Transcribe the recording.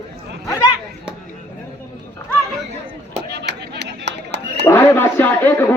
अरे बादशाह, एक.